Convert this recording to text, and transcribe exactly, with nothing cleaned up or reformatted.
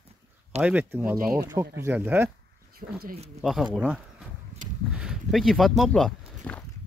Kaybettin vallahi. O çok güzeldi he. Bak ona. Peki Fatma abla.